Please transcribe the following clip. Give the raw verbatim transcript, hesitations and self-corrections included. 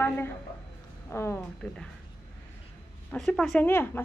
Oh, itu dah. Masih pasiennya ya?